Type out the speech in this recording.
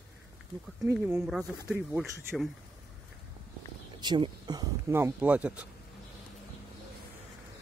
Ну, как минимум раза в 3 больше, чем нам платят.